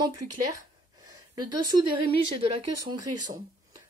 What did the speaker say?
Plus clair. Le dessous des rémiges et de la queue sont gris sombre.